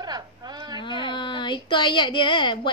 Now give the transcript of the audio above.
Kan? Itu ayat dia eh. Buat.